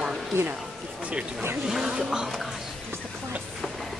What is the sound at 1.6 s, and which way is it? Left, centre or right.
Speech, centre.